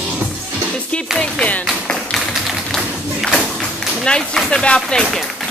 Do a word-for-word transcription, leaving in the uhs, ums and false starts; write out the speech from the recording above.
Just keep thinking. Tonight's just about thinking.